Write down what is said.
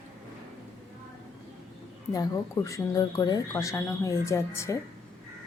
দেখো খুব সুন্দর করে কষানো হয়ে যাচ্ছে।